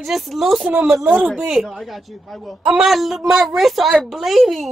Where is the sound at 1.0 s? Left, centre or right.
Right.